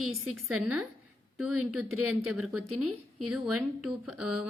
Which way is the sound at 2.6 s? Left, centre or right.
Right.